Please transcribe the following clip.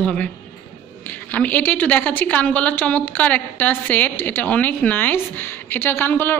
হবে। আমি এটা একটু দেখাচ্ছি, কানগলার চমৎকার একটা সেট, এটা অনেক নাইস। এটা কানগলার।